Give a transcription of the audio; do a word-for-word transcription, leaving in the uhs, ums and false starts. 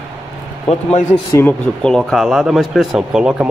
Quanto mais em cima você colocar lá, dá mais pressão. Coloca